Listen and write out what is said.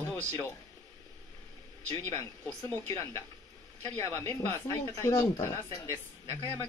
の後ろ12番コスモキュランダ、キャリアはメンバー最多タイの7戦です。中山。